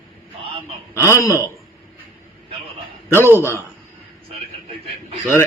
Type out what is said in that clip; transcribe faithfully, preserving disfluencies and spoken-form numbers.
అన్నావు. తెలవదా? సరే.